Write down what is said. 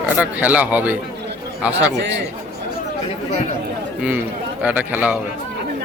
একটা খেলা হবে আশা করছি। একটা খেলা হবে।